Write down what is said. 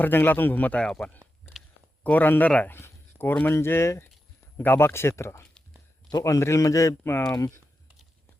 जंगलातून घुमत आहे आपण. कोर अंदर आहे. कोर म्हणजे गाभा क्षेत्र. तो अंदरील म्हणजे.